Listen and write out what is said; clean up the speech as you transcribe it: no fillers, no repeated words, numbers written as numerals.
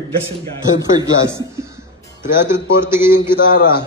Tempered glass. 340K yung gitara.